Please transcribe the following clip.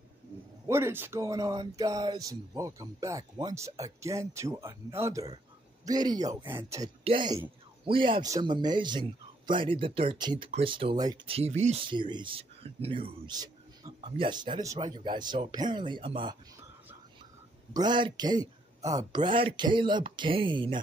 What is going on, guys, and welcome back once again to another video. And today we have some amazing Friday the 13th Crystal Lake TV series news. Yes, that is right, you guys. So apparently, Brad Caleb Kane.